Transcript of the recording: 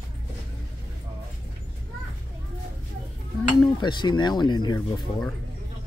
I don't know if I've seen that one in here before.